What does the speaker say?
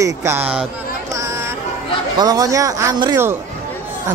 Kat. Pokoknya unreal.